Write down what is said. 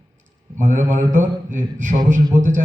মাননীয় মডারেটর, সর্বশেষ বলতে চাই।